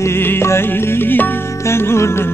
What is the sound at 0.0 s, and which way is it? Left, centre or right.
Music, left.